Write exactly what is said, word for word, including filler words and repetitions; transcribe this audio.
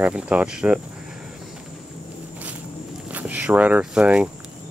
I haven't touched it. The shredder thing.